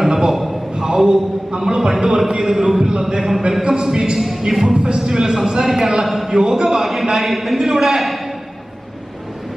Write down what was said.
കണ്ടപ്പോ ഹൗ നമ്മൾ പണ്ട് വർക്ക് ചെയ്ത ഗ്രൂപ്പിൽ അദ്ദേഹം welcome speech ഈ ഫുഡ് ഫെസ്റ്റിവലിൽ സംസാരിക്കാനുള്ള യോഗ ഭാഗ്യമുണ്ടായി. എന്തിലൂടെ?